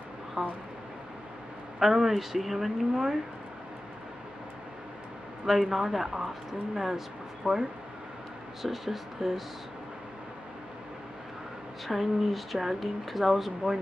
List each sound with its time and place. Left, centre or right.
0.4 s a sound: right
1.8 s speech: centre
5.5 s speech: centre
7.4 s speech: right
8.6 s speech: centre
11.9 s speech: centre